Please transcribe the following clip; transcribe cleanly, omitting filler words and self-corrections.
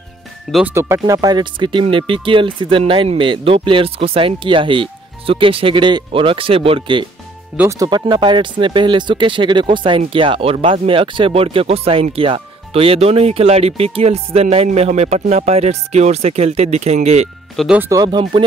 दोस्तों, पटना पायरेट्स की टीम ने PKL season 9 में दो प्लेयर्स को साइन किया है, सुकेश हेगड़े और अक्षय बोड़के। दोस्तों, पटना पायरेट्स ने पहले सुकेश हेगड़े को साइन किया और बाद में अक्षय बोड़के को साइन किया। तो ये दोनों ही खिलाड़ी PKL season 9 में हमें पटना पायरेट्स की ओर से खेलते दिखेंगे। तो दोस्तों, अब हम पुणे।